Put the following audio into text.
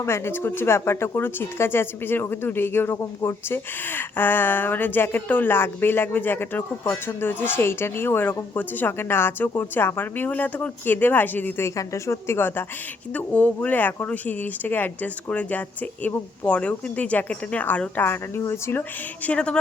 Manage করছে ব্যাপারটা, কোনো চিৎকার চেঁচামেচি, ও কিন্তু রেগে ওরকম করছে। মানে জ্যাকেটটাও লাগবেই লাগবে, জ্যাকেটটা খুব পছন্দ হয়েছে, সেইটা নিয়ে ও এরকম করছে, সঙ্গে নাচও করছে। আমার মেয়ে হলে এতক্ষণ কেঁদে ভাসিয়ে দিত এখানটা, সত্যি কথা। কিন্তু ও বলে এখনও সেই জিনিসটাকে অ্যাডজাস্ট করে যাচ্ছে। এবং পরেও কিন্তু এই জ্যাকেটটা নিয়ে আরও টানাটানি হয়েছিল, সেটা তোমরা।